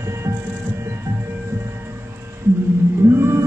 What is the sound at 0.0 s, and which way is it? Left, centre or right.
Music, right.